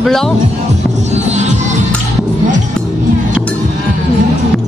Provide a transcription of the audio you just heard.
Blanc.